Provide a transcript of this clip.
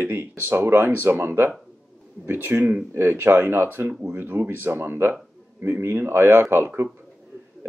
Değil. Sahur aynı zamanda bütün kainatın uyuduğu bir zamanda müminin ayağa kalkıp